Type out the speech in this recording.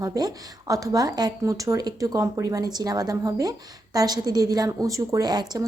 হবে, অথবা এক মুঠোর একটু কম পরিমাণে চীনাবাদাম হবে। তার সাথে দিয়ে দিলাম উঁচু করে 1 চামচ।